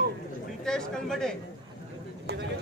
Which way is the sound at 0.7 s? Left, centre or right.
Centre.